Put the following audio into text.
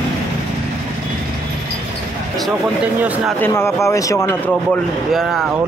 So continuous natin mga kapawis yung ano trouble. Yan na.